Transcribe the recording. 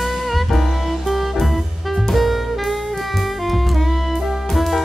(no speech)